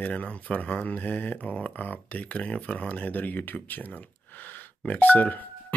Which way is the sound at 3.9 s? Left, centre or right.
Left.